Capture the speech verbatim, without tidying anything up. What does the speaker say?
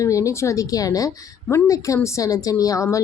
വീണ്ടും ചോദിക്കുകയാണ്, മുൻദ് കം സനത്തൻ യഅമൽ.